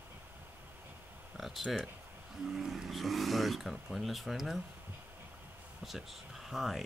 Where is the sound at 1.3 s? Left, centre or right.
Centre.